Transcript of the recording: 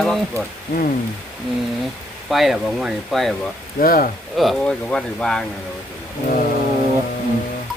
กด อืม ไปแล้วบ่งว่านี่ไปแล้วบ่ เด้อ เออ โอ้ยก็ว่าได้วางนั่นแหละว่าซั่น เออ